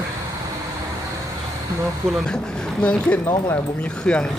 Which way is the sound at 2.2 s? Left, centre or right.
Centre.